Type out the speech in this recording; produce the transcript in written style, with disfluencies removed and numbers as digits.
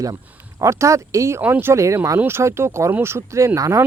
অর্থাৎ এই অঞ্চলের মানুষ হয়তো কর্মসূত্রে নানান।